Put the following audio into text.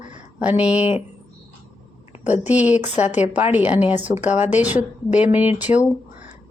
અને બધી એકસાથે પાડી અને આ સુકાવા દઈશું 2 મિનિટ જેવું.